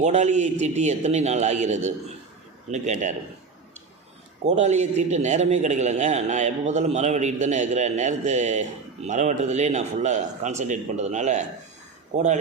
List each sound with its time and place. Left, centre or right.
0.0 s a man's voice: right
4.4 s a man's voice: right